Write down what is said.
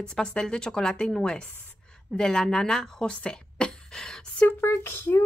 It's pastel de chocolate y nuez de la Nana Jose. Super cute.